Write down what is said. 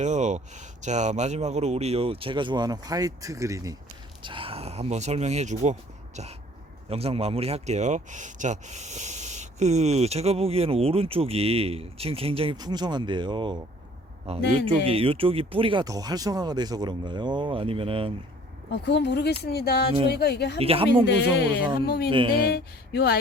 자, 마지막으로 우리 제가 좋아하는 화이트 그리니. 자, 한번 설명해주고, 자, 영상 마무리 할게요. 자, 제가 보기에는 오른쪽이 지금 굉장히 풍성한데요. 아, 네네. 요쪽이 뿌리가 더 활성화가 돼서 그런가요? 아니면은 그건 모르겠습니다. 네. 저희가 이게 한 이게 한 몸 구성으로 한 몸인데 요.